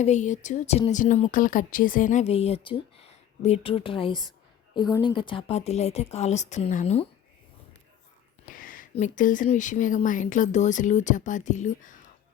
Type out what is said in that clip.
వేయొచ్చు, చిన్న చిన్న ముక్కలు కట్ చేసైనా వేయొచ్చు బీట్రూట్ రైస్. ఇగోండి ఇంకా చపాతీలు అయితే కాలుస్తున్నాను. మీకు తెలిసిన విషయమేగా, మా ఇంట్లో దోశలు చపాతీలు.